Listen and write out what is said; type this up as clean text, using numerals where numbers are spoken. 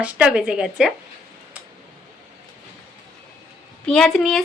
10টা বেজে গেছে। পেঁয়াজ নিয়ে।